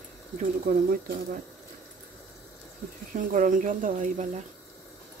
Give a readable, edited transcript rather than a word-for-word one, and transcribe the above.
জল গরম অইতো আবার। সবসময় গরম জল দেওয়াই বালা।